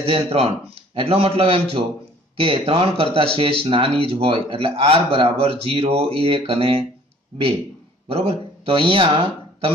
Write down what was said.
Than 3, એટલો મતલબ એમ છો કે 3 કરતા શેષ નાની જ હોય, એટલે આર બરાબર 0, 1 અને 2, બરોબર? તો અહીંયા તમે.